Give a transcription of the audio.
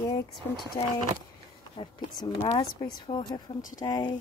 Eggs from today. I've picked some raspberries for her from today.